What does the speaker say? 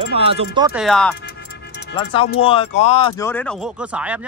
Nếu mà dùng tốt thì lần sau mua có nhớ đến ủng hộ cơ sở em nhé.